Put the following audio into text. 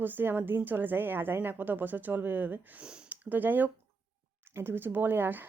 খুঁজতে আমার দিন চলে যায়, আর জানি না কত বছর চলবে এভাবে। তো যাই হোক, এত কিছু বলে আর।